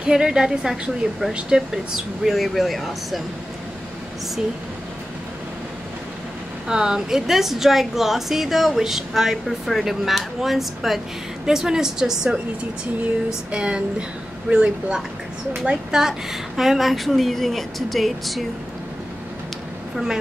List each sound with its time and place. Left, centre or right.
0.0 s a woman's voice: centre
2.2 s a woman's voice: centre
6.7 s a woman's voice: centre
13.5 s a woman's voice: centre